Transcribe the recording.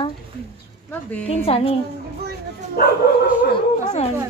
Labi. Kinsa ni? Ano?